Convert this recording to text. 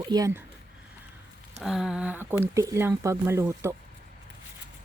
Yan. Konti lang pag maluto.